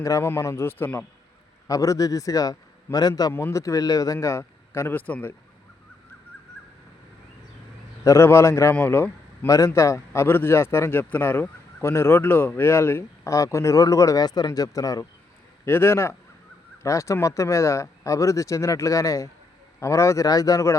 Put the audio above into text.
గ్రామం మనం చూస్తున్నాం. అభివృద్ధి దిశగా మరింత ముందుకు వెళ్ళే విధంగా కనిపిస్తుంది. ఎర్రబాలెం గ్రామంలో మరింత అభివృద్ధి చేస్తారని చెప్తున్నారు. కొన్ని రోడ్లు వేయాలి, ఆ కొన్ని రోడ్లు కూడా వేస్తారని చెప్తున్నారు. ఏదైనా రాష్ట్రం మొత్తం మీద అభివృద్ధి చెందినట్లుగానే అమరావతి రాజధాని కూడా.